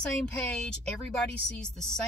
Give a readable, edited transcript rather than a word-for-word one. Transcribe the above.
Same page, everybody sees the same.